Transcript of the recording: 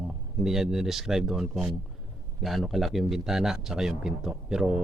Hindi niya describe doon kung gaano kalaki yung bintana at saka yung pinto. Pero